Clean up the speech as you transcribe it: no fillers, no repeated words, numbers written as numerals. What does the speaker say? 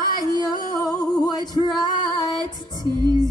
Oh, I try to tease.